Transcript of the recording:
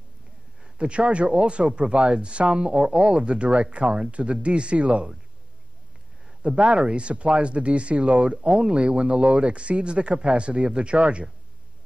The charger also provides some or all of the direct current to the DC load. The battery supplies the DC load only when the load exceeds the capacity of the charger.